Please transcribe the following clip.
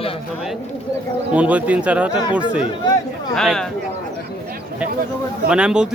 হবে। মন প্রতি 3-4 হাজার টাকা পড়ছেই। হ্যাঁ। মানে আমি বলতে।